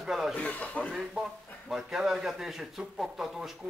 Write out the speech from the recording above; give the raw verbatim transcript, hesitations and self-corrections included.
Bele a zsírt a fazékba, majd kevergetés egy cuppogtatós.